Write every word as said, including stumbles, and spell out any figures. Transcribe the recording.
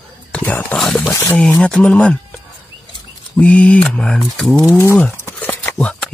Ternyata ada baterainya teman-teman. Wih, mantul. Wah.